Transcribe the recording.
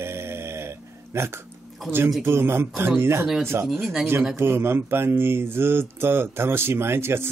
なく、順風満帆にな、この世的にね、何もなく、順風満帆にずっと楽しい毎日が。